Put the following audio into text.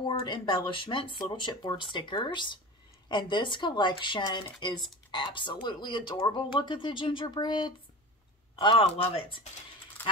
Embellishments, little chipboard stickers. And this collection is absolutely adorable. Look at the gingerbread. Oh, I love it.